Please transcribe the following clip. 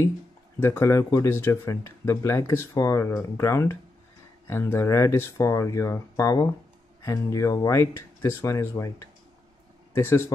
The color code is different. The black is for ground and the red is for your power, and your white, this one is white. This is for